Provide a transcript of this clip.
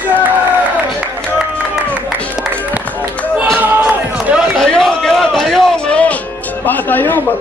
¡Qué batallón, qué batallón, weón! Batallón, batallón.